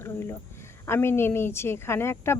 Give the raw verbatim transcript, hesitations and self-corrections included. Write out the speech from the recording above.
রইল। আমি নিয়ে নিয়েছি এখানে একটা।